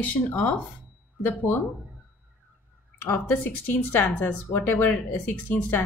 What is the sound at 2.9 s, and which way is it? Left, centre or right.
Speech, left.